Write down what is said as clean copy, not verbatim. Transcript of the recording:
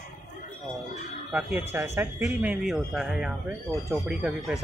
और काफ़ी अच्छा है, शायद फ्री में भी होता है यहाँ पे, और चौपड़ी का भी पैसा।